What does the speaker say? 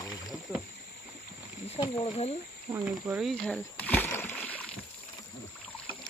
বিশাল বড় ঝাল। অনেক বড়ই ঝাল।